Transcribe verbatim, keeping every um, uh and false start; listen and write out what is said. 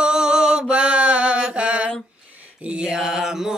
Яму.